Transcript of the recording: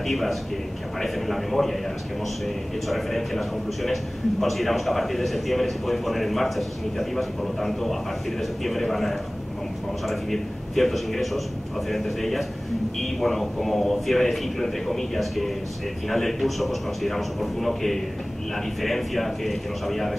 Que aparecen en la memoria y a las que hemos hecho referencia en las conclusiones, consideramos que a partir de septiembre se pueden poner en marcha esas iniciativas y, por lo tanto, a partir de septiembre vamos a recibir ciertos ingresos procedentes de ellas. Y, bueno, como cierre de ciclo, entre comillas, que es el final del curso, pues consideramos oportuno que la diferencia que nos había